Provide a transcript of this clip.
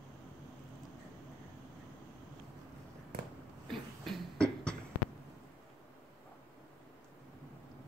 (no speech)